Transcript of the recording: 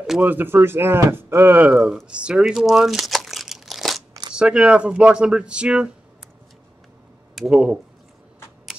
Was the first half of Series 1. Second half of box number 2. Whoa.